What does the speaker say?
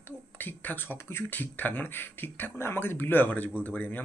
তো ঠিকঠাক, সব কিছুই ঠিকঠাক, মানে ঠিকঠাক মানে আমার কাছে বিলো অ্যাভারেজ বলতে পারি আমি।